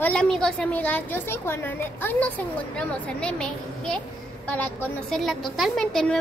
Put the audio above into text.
Hola amigos y amigas, yo soy Juan Manuel. Hoy nos encontramos en MG para conocer la totalmente nueva.